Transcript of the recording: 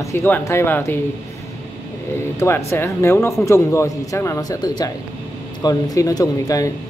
Khi các bạn thay vào thì các bạn sẽ, nếu nó không trùng rồi thì chắc là nó sẽ tự chạy, còn khi nó trùng thì cái.